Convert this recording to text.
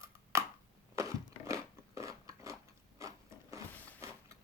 (no speech)